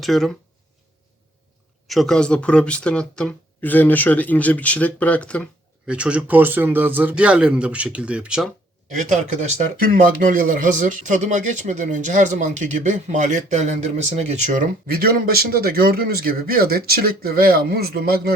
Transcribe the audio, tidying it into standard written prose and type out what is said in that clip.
Atıyorum. Çok az da Probis'ten attım. Üzerine şöyle ince bir çilek bıraktım. Ve çocuk porsiyonu da hazır. Diğerlerini de bu şekilde yapacağım. Evet arkadaşlar, tüm magnolyalar hazır. Tadıma geçmeden önce her zamanki gibi maliyet değerlendirmesine geçiyorum. Videonun başında da gördüğünüz gibi bir adet çilekli veya muzlu magnolia